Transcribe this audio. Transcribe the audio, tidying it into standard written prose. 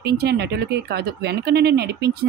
నటించిన నటులకే కాదు, వెనక నుండి నడిపించిన.